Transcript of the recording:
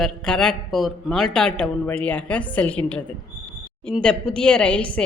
Kharagpur, Malta down வழியாக செல்கின்றது. இந்த புதிய ரயில்.